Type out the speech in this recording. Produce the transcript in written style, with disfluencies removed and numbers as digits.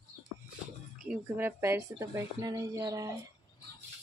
क्योंकि मेरा पैर से तो बैठना नहीं जा रहा है।